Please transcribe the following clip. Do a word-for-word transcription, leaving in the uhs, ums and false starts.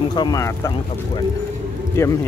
เข้ามาตั้งขบวน เตรียมแห่